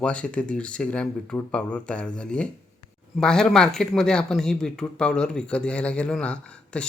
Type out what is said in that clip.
125 ते 150 gram beetroot powder तयार झाली आहे. बाहेर मार्केटमध्ये आपण ही बीटरूट पावडर विकत घ्यायला गेलो ना, तर.